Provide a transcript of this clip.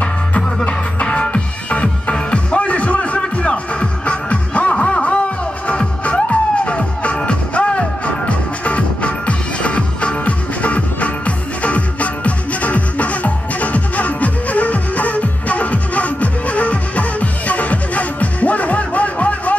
Haydi şöyle sıvı. Ha ha ha. Hey. Var var var var.